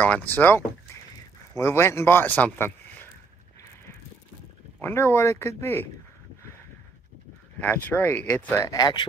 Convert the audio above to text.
So, we went and bought something. Wonder what it could be. That's right, it's an actual